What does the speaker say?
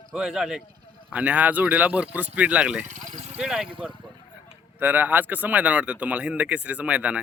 होय, झाले. आणि ह्या जोडीला भरपूर स्पीड लागले. स्पीड आहे की भरपूर. तर आज कसं मैदान वाटतं तुम्हाला? हिंद केसरीचं मैदान आहे.